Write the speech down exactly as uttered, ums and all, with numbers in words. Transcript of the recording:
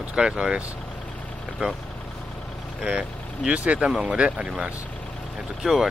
お疲れ様です。えっと、えー、有精卵であります。えっと、今日は。